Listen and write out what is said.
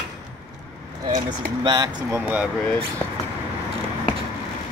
And this is maximum leverage.